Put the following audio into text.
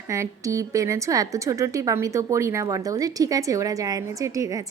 টিপ এনেছো, এত ছোটো টিপ আমি তো পরি না। বড়দা বলছে ঠিক আছে, ওরা যা এনেছে ঠিক আছে।